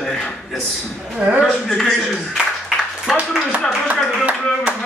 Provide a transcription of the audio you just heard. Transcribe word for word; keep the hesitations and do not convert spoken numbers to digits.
Yes. Fresh for the occasion. Right to the step, those guys are down there.